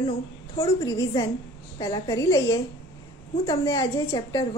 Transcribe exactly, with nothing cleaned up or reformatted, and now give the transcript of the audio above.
નું થોડુંક રિવિઝન પહેલાં કરી લઈએ. હું તમને આજે ચેપ્ટર.